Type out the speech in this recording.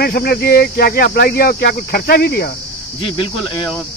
सबने दिए, क्या क्या अप्लाई दिया और क्या कुछ खर्चा भी दिया? जी बिल्कुल।